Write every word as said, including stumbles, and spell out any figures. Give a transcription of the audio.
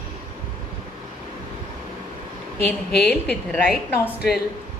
Inhale with right nostril.